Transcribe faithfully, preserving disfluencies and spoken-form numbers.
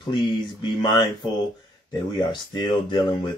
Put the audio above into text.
Please be mindful that we are still dealing with